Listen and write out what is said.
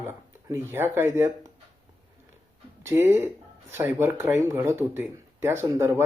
आणि ह्या कायद्यात जे सायबर क्राईम घडत होते त्या संदर्भात.